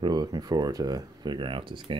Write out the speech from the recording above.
Really looking forward to figuring out this game.